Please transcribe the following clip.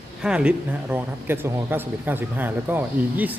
5 ลิตรนะฮะรองรับแก๊สโซฮอล์91 95 แล้วก็ E20